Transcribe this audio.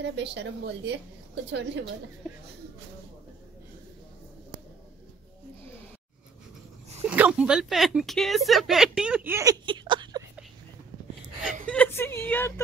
बेशरम बोल दिए, कुछ और नहीं बोला। कंबल पहन के ऐसे बैठी हुई है यार, जैसे यार।